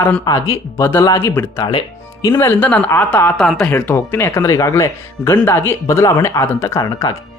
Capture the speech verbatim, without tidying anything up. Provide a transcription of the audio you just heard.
ಆಗಿ ಬದಲಾಗಿ ಬಿಡ್ತಾಳೆ. ಇನ್ಮೇಲಿಂದ ನಾನು ಆತ ಆತ ಅಂತ ಹೇಳ್ತಾ ಹೋಗ್ತೀನಿ, ಯಾಕಂದ್ರೆ ಈಗಾಗಲೇ ಗಂಡಾಗಿ ಬದಲಾವಣೆ ಆದಂಥ ಕಾರಣಕ್ಕಾಗಿ.